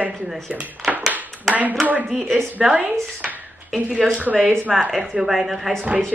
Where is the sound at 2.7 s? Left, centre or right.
Right.